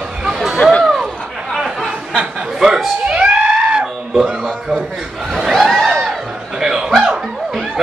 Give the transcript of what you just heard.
But first, I'm gonna unbutton my coat. Damn.